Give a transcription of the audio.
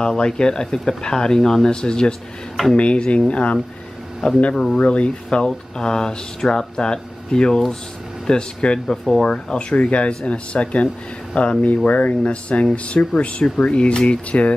like it. I think the padding on this is just amazing. I've never really felt a strap that feels this good before. I'll show you guys in a second me wearing this thing. Super, super easy to